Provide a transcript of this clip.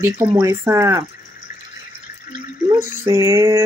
Como esa, no sé,